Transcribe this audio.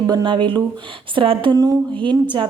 બનાવેલું શ્રાદ્ધનું હીન જાત.